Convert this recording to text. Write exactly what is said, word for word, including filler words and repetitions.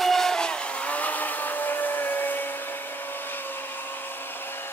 (no speech)